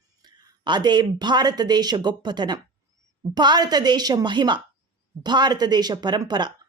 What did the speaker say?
అదే భారతదేశ గొప్పతనం, భారతదేశ మహిమ, భారతదేశ పరంపర.